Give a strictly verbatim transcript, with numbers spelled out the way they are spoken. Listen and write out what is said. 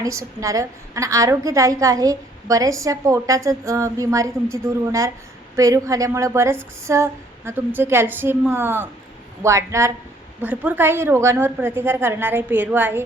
सुटणारं आणि आरोग्यदायक आहे. बऱ्याचशा पोटाचं बिमारी तुमची दूर होणार. पेरू खाल्ल्यामुळं बरंचसं तुमचे कॅल्शियम वाढणार. भरपूर काही रोगांवर प्रतिकार करणारे पेरू आहे.